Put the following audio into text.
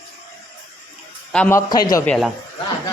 આ મગ ખાઈ જાઓ પેલા.